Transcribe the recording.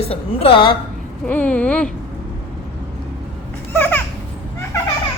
ఉండరా.